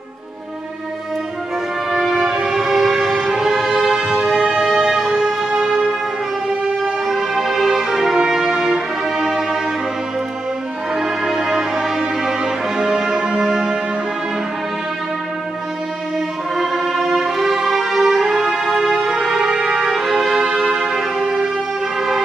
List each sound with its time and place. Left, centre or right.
1.9 s music: centre
11.0 s music: centre
16.5 s music: centre